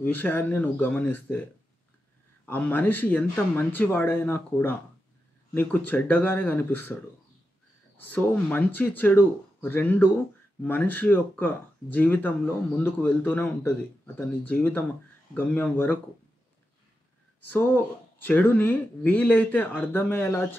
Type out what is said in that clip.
విషయాన్ని నువ్వు గమనిస్తే ఆ మనిషి ఎంత మంచివాడైనా కూడా నీకు చెడ్డగానే కనిపిస్తాడు. సో మంచి చెడు రెండు మనిషి యొక్క జీవితంలో ముందుకు వెళ్తూనే ఉంటుంది అతని జీవితం గమ్యం వరకు. సో చెడుని వీలైతే అర్థమయ్యేలా.